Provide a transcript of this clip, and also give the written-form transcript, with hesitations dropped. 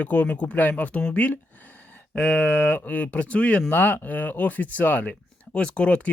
Якого ми купляємо автомобіль, працює на офіціалі. Ось короткий.